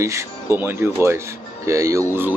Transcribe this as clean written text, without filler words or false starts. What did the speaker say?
Comando de voz, que aí eu uso.